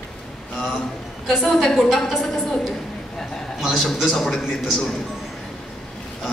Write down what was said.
कसं होतं पोटात, कसं कसं होतं? मला शब्द सापडत नाही तसं होतं.